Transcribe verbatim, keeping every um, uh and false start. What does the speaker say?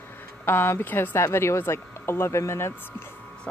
Uh, because that video was like eleven minutes.